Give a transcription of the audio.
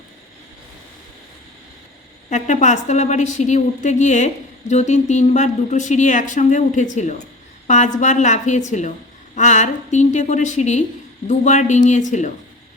একটা পাঁচতলা বাড়ির সিঁড়ি উঠতে গিয়ে যতীন তিনবার দুটো সিঁড়ি একসঙ্গে উঠেছিল, পাঁচবার লাফিয়েছিল আর তিনটে করে সিঁড়ি দুবার ডিঙিয়েছিল।